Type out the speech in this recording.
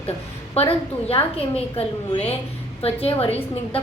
परंतु या केमिकलमुळे त्वचेवरील स्निग्ध.